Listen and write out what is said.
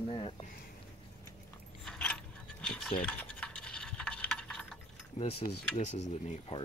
That. Like I said, this is the neat part.